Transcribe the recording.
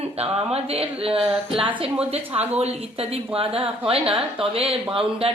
আমাদের ক্লাসের মধ্যে ছাগল ইত্যাদি বাঁধা হয় না, তবে বাউন্ডারি।